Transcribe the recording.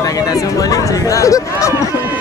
Que te hace un boliche, claro.